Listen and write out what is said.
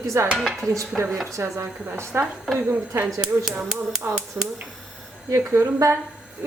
Güzel bir pirinç pilavı yapacağız arkadaşlar. Uygun bir tencere ocağıma alıp altını yakıyorum. Ben